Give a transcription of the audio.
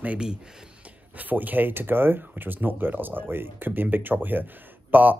Maybe 40k to go, which was not good. I was like, we could be in big trouble here. But